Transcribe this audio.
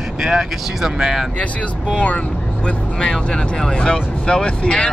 Yeah, because she's a man. Yeah, she was born with male genitalia. So is Sierra.